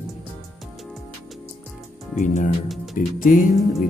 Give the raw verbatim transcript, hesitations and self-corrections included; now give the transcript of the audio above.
Winner fifteen.